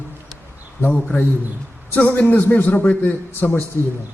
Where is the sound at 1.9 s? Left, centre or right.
Left.